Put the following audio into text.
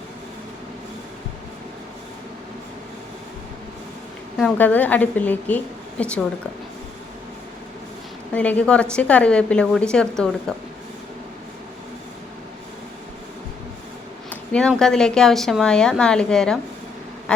നമുക്കത് അടുപ്പിലേക്ക് വെച്ച് കൊടുക്കാം. അതിലേക്ക് കുറച്ച് കറിവേപ്പില കൂടി ചേർത്ത് കൊടുക്കാം. ഇനി നമുക്കതിലേക്ക് ആവശ്യമായ നാളികേരം.